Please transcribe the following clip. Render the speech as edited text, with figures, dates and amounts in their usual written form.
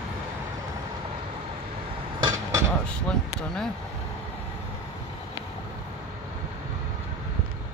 Oh, that's linked on.